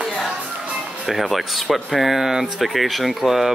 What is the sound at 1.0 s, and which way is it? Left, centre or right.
Speech, centre.